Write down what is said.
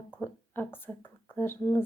aksaklıklarınız.